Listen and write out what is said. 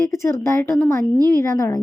ചെറുതായിട്ടൊന്ന് മഞ്ഞ് വീഴാൻ തുടങ്ങി.